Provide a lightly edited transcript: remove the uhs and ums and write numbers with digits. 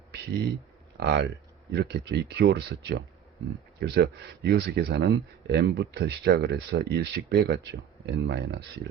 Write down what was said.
P, R 이렇게 했죠. 이 기호를 썼죠. 그래서 이것의 계산은 n부터 시작을 해서 1씩 빼갔죠. n-1.